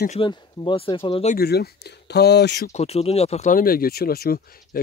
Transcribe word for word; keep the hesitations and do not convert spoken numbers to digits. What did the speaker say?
Çünkü ben bazı sayfalarda görüyorum. Ta şu kotilodon yapraklarını bile geçiyorlar. Şu